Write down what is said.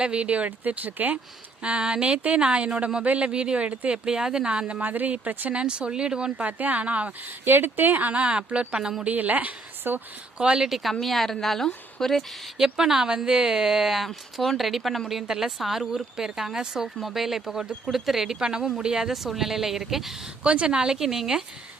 Video எடுத்துட்ருக்கேன். நேற்றே நான் என்னோடய மொபைலில் வீடியோ எடுத்து எப்படியாவது நான் அந்த மாதிரி பிரச்சனைன்னு சொல்லிடுவோன்னு பார்த்தேன். ஆனால் எடுத்தேன், ஆனால் அப்லோட் பண்ண முடியல. ஸோ குவாலிட்டி கம்மியாக இருந்தாலும் ஒரு எப்போ நான் வந்து ஃபோன் ரெடி பண்ண முடியும்னு தெரில. சார் ஊருக்கு போயிருக்காங்க. ஸோ மொபைலை இப்போ கொடுத்து ரெடி பண்ணவும் முடியாத சூழ்நிலையில் இருக்கேன். கொஞ்ச நாளைக்கு நீங்கள்